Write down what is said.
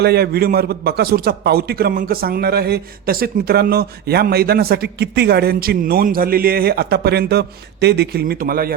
या व्हिडिओमार्फत बकासूरचा पावती क्रमांक सांगणार आहे. तसेच मित्रांनो, या मैदानासाठी किती गाड्यांची नोंद झालेली आहे आतापर्यंत ते देखील मी तुम्हाला या.